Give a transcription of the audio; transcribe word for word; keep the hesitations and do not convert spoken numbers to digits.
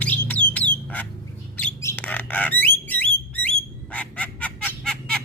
(no speech)